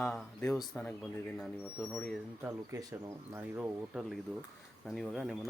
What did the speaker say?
ದೇವಸ್ಥಾನಕ್ಕೆ ಬಂದಿದ್ದೀನಿ ನಾನಿವತ್ತು. ನೋಡಿ ಎಂಥ ಲೊಕೇಶನು, ನಾನಿರೋ ಹೋಟೆಲ್ ಇದು. ನಾನಿವಾಗ ನಿಮ್ಮನ್ನು.